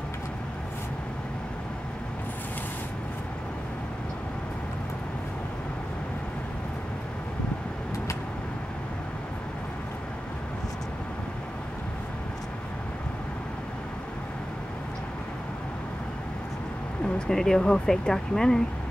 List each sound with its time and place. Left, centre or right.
17.0 s speech: centre